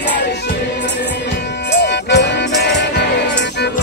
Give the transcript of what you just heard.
(no speech)